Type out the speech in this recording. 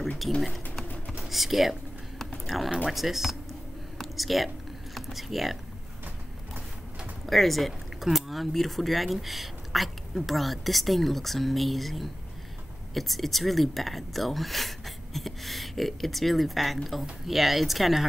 Redeem it. Skip. I don't want to watch this. Skip. Skip. Where is it? Come on, beautiful dragon. Bruh, this thing looks amazing. It's really bad though. It's really bad though. Yeah, it's kind of hard.